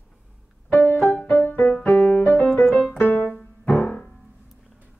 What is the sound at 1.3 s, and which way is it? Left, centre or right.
Music, left.